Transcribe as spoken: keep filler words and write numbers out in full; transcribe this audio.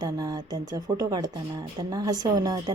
त्यांचा फोटो काढताना त्यांना हसवणं.